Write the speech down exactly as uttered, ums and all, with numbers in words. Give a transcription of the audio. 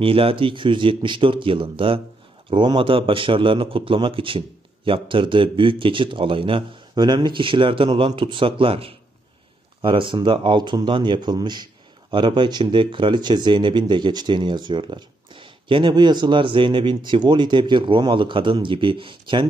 Miladi iki yüz yetmiş dört yılında Roma'da başarılarını kutlamak için yaptırdığı büyük geçit alayına önemli kişilerden olan tutsaklar arasında altından yapılmış araba içinde Kraliçe Zeynep'in de geçtiğini yazıyorlar. Gene bu yazılar Zeynep'in Tivoli'de bir Romalı kadın gibi kendi